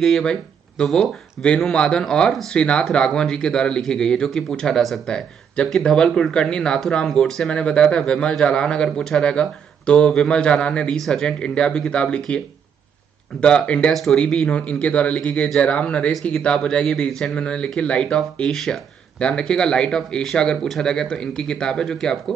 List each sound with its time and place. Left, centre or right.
0.0 s speech: centre
13.4 s speech: centre